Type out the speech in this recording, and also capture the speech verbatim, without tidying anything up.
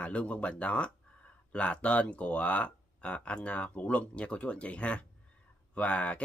Lương Văn Bình đó là tên của à, anh Vũ Luân nha cô chú anh chị ha. Và cái